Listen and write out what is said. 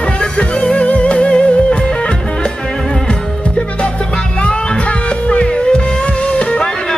Pretty good. Give it up to my longtime friend.